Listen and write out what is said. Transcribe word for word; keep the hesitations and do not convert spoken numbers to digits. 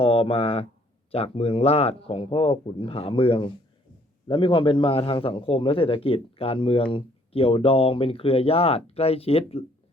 มาจากเมืองลาดของพ่อขุนผาเมือง และมีความเป็นมาทางสังคมและเศรษฐกิจการเมืองเกี่ยวดองเป็นเครือญาติใกล้ชิด